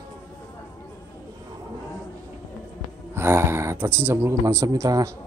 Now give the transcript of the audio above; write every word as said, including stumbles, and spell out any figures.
아, 다 진짜 물건 많습니다.